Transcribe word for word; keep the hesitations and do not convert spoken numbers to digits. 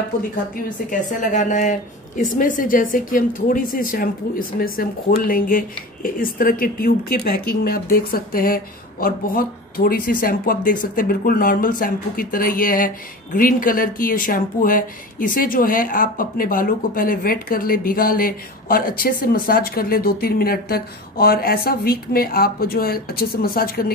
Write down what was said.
आपको दिखाती हूँ इसे कैसे लगाना है। इसमें से जैसे कि हम थोड़ी सी शैम्पू इसमें से हम खोल लेंगे, इस तरह के ट्यूब के पैकिंग में आप देख सकते हैं, और बहुत थोड़ी सी शैम्पू आप देख सकते हैं, बिल्कुल नॉर्मल शैम्पू की तरह ये है। ग्रीन कलर की ये शैम्पू है। इसे जो है आप अपने बालों को पहले वेट कर ले, भिगा ले और अच्छे से मसाज कर ले दो तीन मिनट तक। और ऐसा वीक में आप जो है अच्छे से मसाज करने।